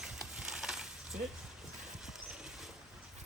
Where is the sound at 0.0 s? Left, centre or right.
Centre.